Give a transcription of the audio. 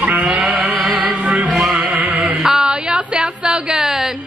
Everywhere. Oh, you all sound so good.